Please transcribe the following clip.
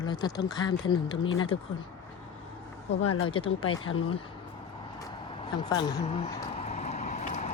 เราจะต้องข้ามถนนตรงนี้นะทุกคน เพราะว่าเราจะต้องไปทางโน้น ทางฝั่งทางโน้น